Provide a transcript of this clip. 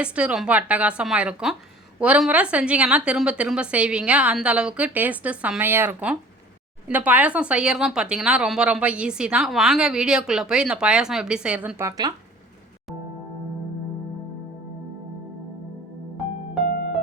Taste ரொம்ப அட்டகாசமாக இருக்கும். ஒரு முறை செஞ்சிங்கன்னா திரும்ப திரும்ப செய்வீங்க, அந்த அளவுக்கு டேஸ்ட்டு செம்மையாக இருக்கும். இந்த பாயாசம் செய்கிறதும் பார்த்திங்கன்னா ரொம்ப ரொம்ப ஈஸி தான். வாங்க வீடியோக்குள்ளே போய் இந்த பாயாசம் எப்படி செய்கிறதுன்னு பார்க்கலாம்.